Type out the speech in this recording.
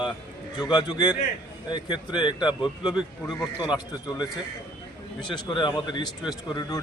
যোগাযোগের ক্ষেত্রে একটা বৈপ্লবিক পরিবর্তন আসতে চলেছে। বিশেষ করে আমাদের east West corridor.